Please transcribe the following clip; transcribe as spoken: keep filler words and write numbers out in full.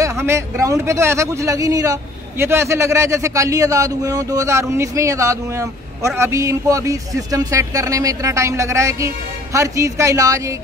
हमें ग्राउंड पे तो ऐसा कुछ लग ही नहीं रहा। ये तो ऐसे लग रहा है जैसे कल ही आज़ाद हुए हों, दो हज़ार उन्नीस में ही आज़ाद हुए हैं हम, और अभी इनको अभी सिस्टम सेट करने में इतना टाइम लग रहा है कि हर चीज़ का इलाज एक।